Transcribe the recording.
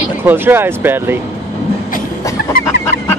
Close your eyes, Bradley.